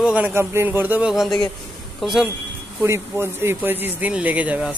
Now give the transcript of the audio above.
ওখানে কমপ্লেন করতে হবে, ওখান থেকে কমসে কম 20-25 দিন লেগে যাবে।